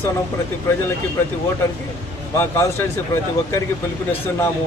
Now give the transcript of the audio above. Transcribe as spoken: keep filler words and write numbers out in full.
ప్రతి ప్రజలకి, ప్రతి ఓటర్కి, మా కాన్స్టిట్యున్సీ ప్రతి ఒక్కరికి పిలుపునిస్తున్నాము.